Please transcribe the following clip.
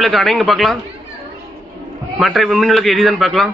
விளக்கு அணைங்க பார்க்கலாம். மற்ற மின் விளக்கு எரியுதான்னு பார்க்கலாம்.